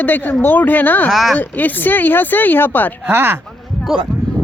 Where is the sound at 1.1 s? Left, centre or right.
Centre.